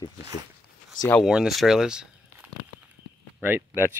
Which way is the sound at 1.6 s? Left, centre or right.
Centre.